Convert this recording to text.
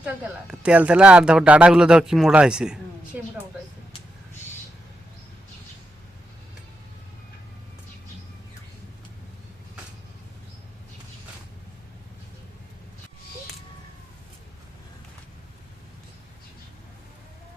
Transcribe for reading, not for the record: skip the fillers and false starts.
তেল তেলা, আর দেখো ডাটাগুলো দেখো কি মোটা হয়েছে। সেই মোটা মোটা হয়েছে।